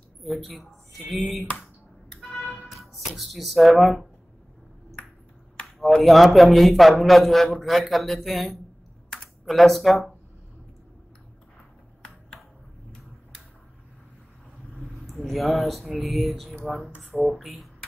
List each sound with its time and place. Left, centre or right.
0.2 s a man's voice: centre
2.2 s a sound: left
2.6 s speech: centre
6.0 s a man's voice: centre
15.2 s a man's voice: centre